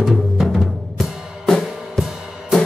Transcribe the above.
(no speech)